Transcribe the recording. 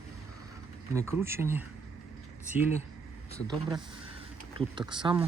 Не кручені, цілі, все добре. Тут так само.